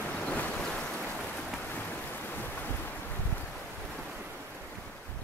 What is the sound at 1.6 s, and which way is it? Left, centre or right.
Boat, left.